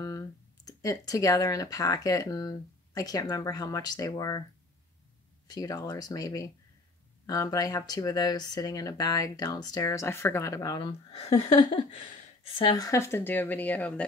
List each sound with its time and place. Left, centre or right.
0.0 s speech: centre
5.5 s speech: centre
11.6 s a sound: left
12.5 s speech: centre